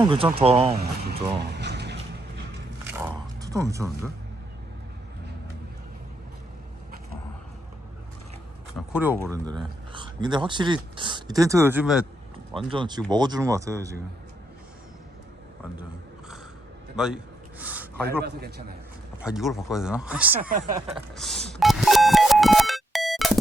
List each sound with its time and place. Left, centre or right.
0.0 s speech: centre
1.4 s a sound: right
3.0 s mechanisms: centre
8.9 s speech: centre
17.0 s speech: centre
17.6 s a sound: centre
18.2 s a man's voice: right
19.2 s speech: centre
20.5 s a man's voice: right
20.9 s music: centre